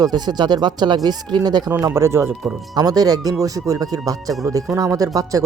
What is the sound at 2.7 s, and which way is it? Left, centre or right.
Speech, right.